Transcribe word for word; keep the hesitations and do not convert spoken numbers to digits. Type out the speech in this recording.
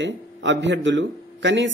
అభ్యర్థులు కనీస.